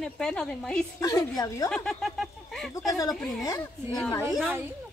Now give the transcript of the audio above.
Pena de maíz. ¿Ya vio? Sí, porque eso es lo primero. Sí, el maíz.